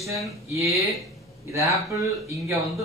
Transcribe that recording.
ஏ, இது ஆப்பிள், இங்க வந்து.